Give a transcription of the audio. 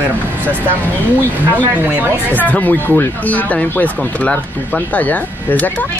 O sea, está muy, muy nuevos. Está muy cool. Y también puedes controlar tu pantalla desde acá.